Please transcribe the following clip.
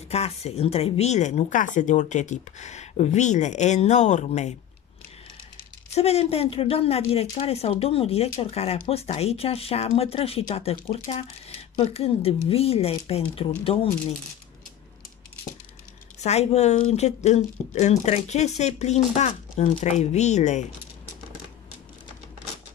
Case, între vile, nu case de orice tip, vile enorme. Să vedem pentru doamna directoare sau domnul director care a fost aici și a mătrășit toată curtea, făcând vile pentru domnii. Să aibă între ce se plimba, între vile.